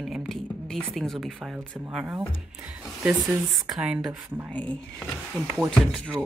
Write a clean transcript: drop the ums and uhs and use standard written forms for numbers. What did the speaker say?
Empty. These things will be filed tomorrow. This is kind of my important drawer.